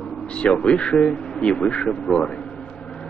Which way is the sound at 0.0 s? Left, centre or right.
Centre.